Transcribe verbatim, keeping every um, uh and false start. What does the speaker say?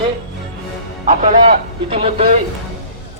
আপনারা ইতিমধ্যেই।